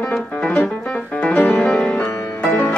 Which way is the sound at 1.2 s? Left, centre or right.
Left.